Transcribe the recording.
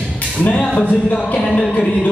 नया Bazinga candle खरीदो।